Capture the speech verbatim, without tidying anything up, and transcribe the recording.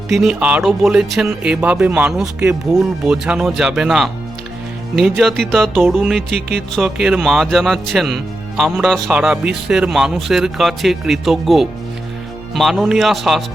তিনি আরও বলেছেন, এভাবে মানুষকে ভুল বোঝানো যাবে না। নির্যাতিতা তরুণী চিকিৎসকের মা জানাচ্ছেন, আমরা সারা বিশ্বের মানুষের কাছে কৃতজ্ঞ। মাননীয়া স্বাস্থ্য।